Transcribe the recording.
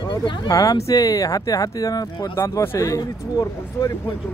আরামসে, হাতে হাতে যেন দাঁত বসে।